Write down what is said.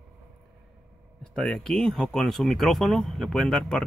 Esta de aquí, o con su micrófono le pueden dar para